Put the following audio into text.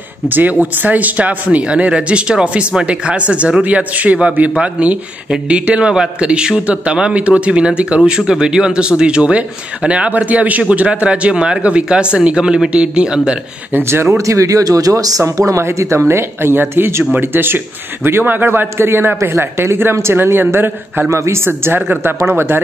જે ઉત્સાહી સ્ટાફની અને રજિસ્ટર ઓફિસ માટે ખાસ જરૂરિયાત છે એવા વિભાગની ડિટેલમાં વાત કરીશું. તો તમામ મિત્રોથી વિનંતી કરું છું કે વિડીયો અંત સુધી જોવે અને આ ભરતી આ વિશે ગુજરાત રાજ્ય માર્ગ વિકાસ નિગમ લિમિટેડની અંદર જરૂરથી વિડીયો જોજો, સંપૂર્ણ માહિતી તમને અહીંયાથી જ મળી જશે. વિડીયોમાં આગળ વાત કરીએ એના પહેલાં ટેલિગ્રામ ચેનલની અંદર હાલમાં 20,000 કરતાં પણ વધારે